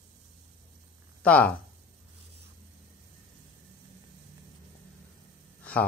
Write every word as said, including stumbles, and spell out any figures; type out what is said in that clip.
大。